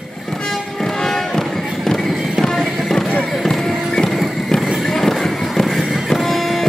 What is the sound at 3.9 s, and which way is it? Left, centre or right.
Clip-clop, centre.